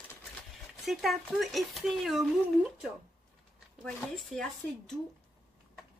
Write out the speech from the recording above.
C'est un peu effet moumoute. Vous voyez, c'est assez doux.